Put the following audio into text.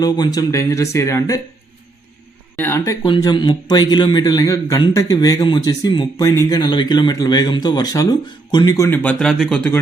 కొంచెం dangerous area అంటే కొంచెం 30 కిలోమీటర్లు ఇంకా గంటకి వేగం వచ్చేసి 30 ఇంకా 40 కిలోమీటర్ల వేగంతో వర్షాలు కొన్ని కొన్ని భద్రాద్రి కొత్తగూడెం.